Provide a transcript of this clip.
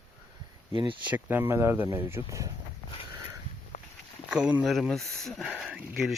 Yeni çiçeklenmeler de mevcut. Kavunlarımız geliş.